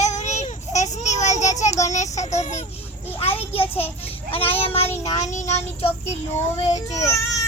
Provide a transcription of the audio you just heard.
Favourite festival જે છે ગણેશ ચતુર્થી, એ આવી ગયો છે અને અહીંયા મારી નાની નાની ચોકી લોવે છે.